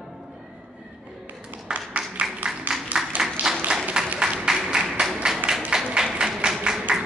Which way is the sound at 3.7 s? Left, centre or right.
Right.